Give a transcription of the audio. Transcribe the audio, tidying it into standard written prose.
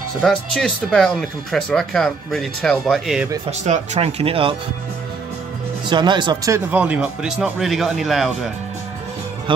So that's just about on the compressor. I can't really tell by ear, but if I start cranking it up, so I notice I've turned the volume up, but it's not really got any louder.